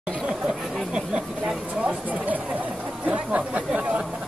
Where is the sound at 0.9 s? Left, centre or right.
Centre.